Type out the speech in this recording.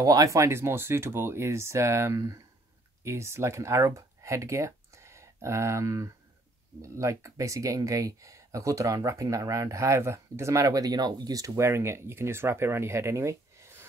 What I find is more suitable is like an Arab headgear, like basically getting a ghutra and wrapping that around. However, it doesn't matter whether you're not used to wearing it, you can just wrap it around your head anyway.